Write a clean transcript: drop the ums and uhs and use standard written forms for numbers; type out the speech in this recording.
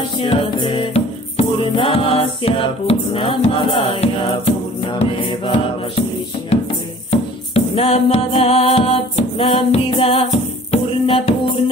Purnasya Purnamadaya Purnameva Vashishyate. Purnamada Purnamida Purna Purna.